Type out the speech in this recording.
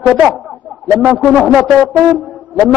لما نكون إحنا فايقين، لما.